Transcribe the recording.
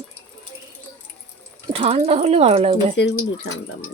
ঠান্ডা হলে ভালো লাগবে। নিচের গুলি ঠান্ডা।